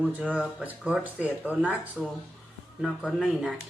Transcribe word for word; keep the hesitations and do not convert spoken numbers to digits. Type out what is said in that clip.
મુજબ. પછી ઘટશે તો નાખશું, નકર નહીં નાખીએ.